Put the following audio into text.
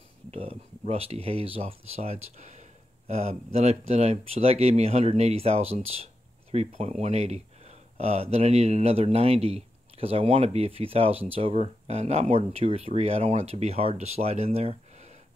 The rusty haze off the sides. So that gave me 180 thousandths, 3.180. Then I needed another 90 because I want to be a few thousandths over, not more than 2 or 3. I don't want it to be hard to slide in there.